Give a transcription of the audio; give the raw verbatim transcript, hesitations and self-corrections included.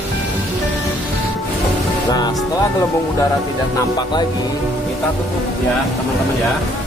Nah, setelah gelembung udara tidak nampak lagi, kita tutup ya teman-teman ya.